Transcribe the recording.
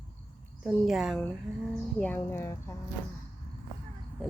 ต้นยางนะคะ ยางนาค่ะ